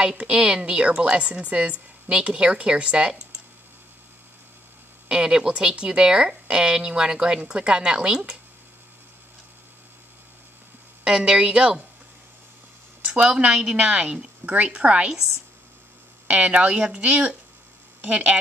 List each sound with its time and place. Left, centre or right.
0.0 s a woman's voice: centre
5.1 s speech: centre
11.1 s a woman's voice: centre
13.0 s a woman's voice: right
16.3 s a woman's voice: right